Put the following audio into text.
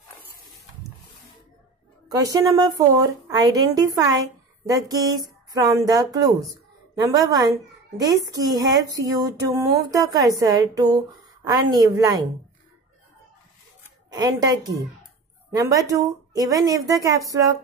Question number 4. Identify the keys from the clues. Number 1. This key helps you to move the cursor to a new line. Enter key. Number 2. Even if the caps lock